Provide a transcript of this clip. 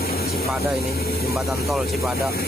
Cipada ini, jembatan tol Cipada.